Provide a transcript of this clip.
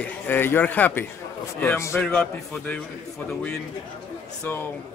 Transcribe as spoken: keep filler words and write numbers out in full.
Uh, you are happy, of course. Yeah, I'm very happy for the for the win. So.